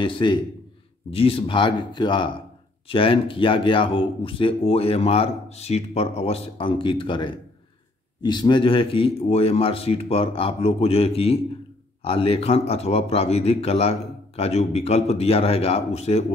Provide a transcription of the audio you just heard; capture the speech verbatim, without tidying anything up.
से जिस भाग का चयन किया गया हो उसे O M R sheet पर अवश्य अंकित करें। इसमें जो है कि O M R sheet पर आप लोग को जो है कि आलेखन अथवा प्राविधिक कला का जो विकल्प दिया रहेगा उसे।